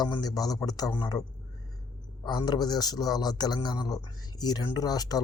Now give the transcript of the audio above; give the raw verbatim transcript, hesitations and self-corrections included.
మంది బాధపడుతూ ఉన్నారు. ఆంధ్రప్రదేశ్లో అలా తెలంగాణలో ఈ రెండు రాష్ట్రాలు.